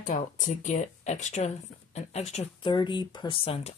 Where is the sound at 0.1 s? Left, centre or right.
Left.